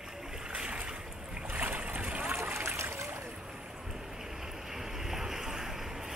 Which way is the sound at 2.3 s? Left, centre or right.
Right.